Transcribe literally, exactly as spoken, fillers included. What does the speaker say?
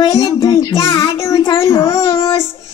मैले दुईटा हात उठाउनुहोस्।